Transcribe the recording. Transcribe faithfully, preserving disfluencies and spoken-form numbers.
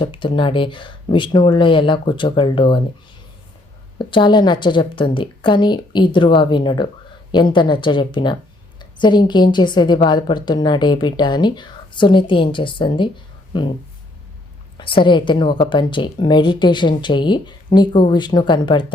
చెప్తున్నాడే, విష్ణువుల్లో ఎలా కూర్చోగలడు అని చాలా నచ్చ చెప్తుంది. కానీ ఈ ధ్రువ వినడు ఎంత నచ్చ చెప్పినా. సరే ఇంకేం చేసేది, బాధపడుతున్నాడే బిడ్డ అని సునీతి ఏం చేస్తుంది, సరే అయితే నువ్వు ఒక పని చెయ్యి, మెడిటేషన్ చెయ్యి, నీకు విష్ణు కనపడతా.